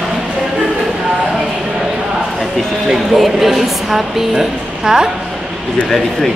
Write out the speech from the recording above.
Het is een flink Baby is happy. Huh? Is a very flink.